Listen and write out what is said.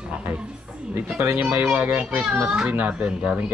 Okay. Dito pa rin yung mahiwagang Christmas tree natin. Galing.